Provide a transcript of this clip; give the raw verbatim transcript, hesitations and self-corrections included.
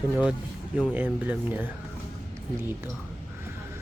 Sunod, yung emblem niya dito.